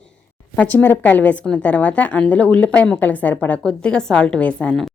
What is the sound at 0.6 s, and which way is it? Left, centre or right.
A woman's voice, left.